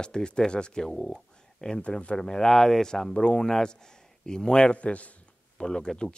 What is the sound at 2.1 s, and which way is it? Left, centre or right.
Speech, centre.